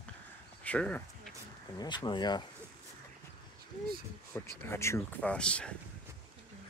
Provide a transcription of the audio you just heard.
Sure. Конечно, я хочу квас.